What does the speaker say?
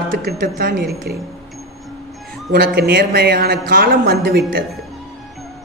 பார்த்துக்கிட்டுத்தான் இருக்கிறேன். உனக்கு நேர்மையான காலம் வந்துவிட்டது.